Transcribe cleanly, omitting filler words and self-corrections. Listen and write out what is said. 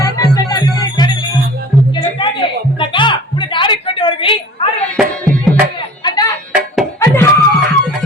என்ன சொன்னாரு கடவுளே? எனக்காக அக்கா, உனக்கு ஆடு கொண்டு வருகிறேன். ஆடு அண்ணா, அண்ணா.